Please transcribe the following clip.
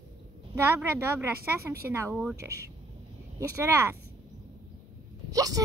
Dobra, dobra, z czasem się nauczysz. Jeszcze raz. Jeszcze.